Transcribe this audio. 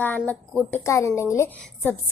കാണുന്ന കൂട്ടുകാരുണ്ടെങ്കിൽ.